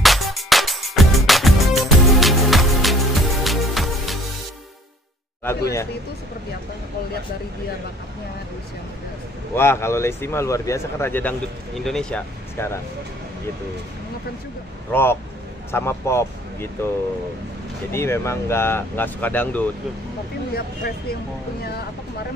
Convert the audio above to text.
Lagunya. Lesti itu seperti apa kalau lihat dari dia bakatnya di usia muda? Wah, kalau Lesti mah luar biasa kan, raja dangdut Indonesia sekarang gitu. Ngefans juga. Rock sama pop gitu. Jadi memang nggak suka dangdut. Tapi melihat Lesti yang punya apa kemarin.